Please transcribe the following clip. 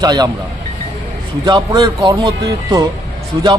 চাই আমরা। সুজাপুরের কর্মতীর্থ।